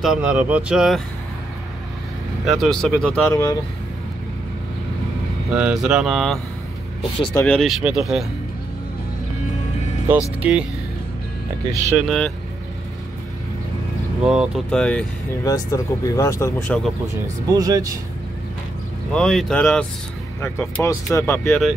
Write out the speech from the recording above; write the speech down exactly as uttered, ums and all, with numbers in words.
Tam na robocie. Ja tu już sobie dotarłem. Z rana poprzestawialiśmy trochę kostki, jakieś szyny, bo tutaj inwestor kupił warsztat, musiał go później zburzyć. No i teraz, jak to w Polsce, papiery.